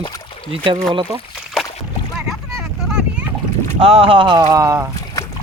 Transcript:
যেতে হবে বলো তো? আহা।